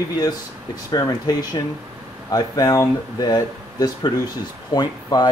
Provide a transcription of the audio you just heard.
Previous experimentation, I found that this produces 0.5